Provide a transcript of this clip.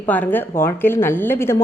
பாருங்கள். வாழ்க்கையில் நல்ல விதமாக.